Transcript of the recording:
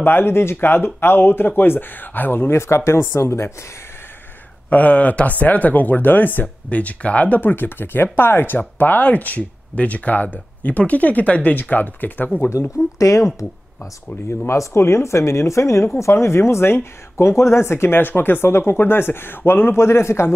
Trabalho dedicado a outra coisa. Aí o aluno ia ficar pensando, né? Tá certa a concordância? Dedicada, por quê? Porque aqui é parte, a parte dedicada. E por que que aqui está dedicado? Porque aqui está concordando com o tempo. Masculino, masculino, feminino, feminino, conforme vimos em concordância, que mexe com a questão da concordância. O aluno poderia ficar, meu